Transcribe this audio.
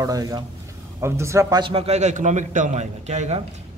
आएगा। और दूसरा 5 मार्क आएगा, इकोनॉमिक टर्म आएगा। क्या आएगा?